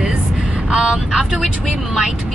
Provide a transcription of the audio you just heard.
After which we might be